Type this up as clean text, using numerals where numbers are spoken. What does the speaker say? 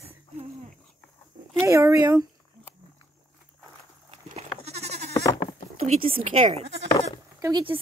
Hey, Oreo. Come get you some carrots. Come get you.